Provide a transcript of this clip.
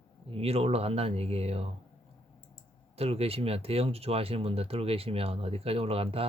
위로 올라간다는 얘기예요. 들고 계시면, 대형주 좋아하시는 분들 들고 계시면 어디까지 올라간다?